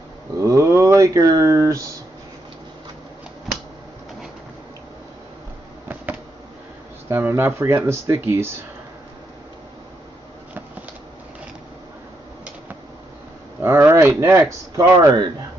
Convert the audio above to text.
Lakers. This time I'm not forgetting the stickies. All right, next card.